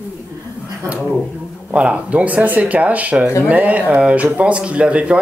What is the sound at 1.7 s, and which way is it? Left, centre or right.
Speech, centre.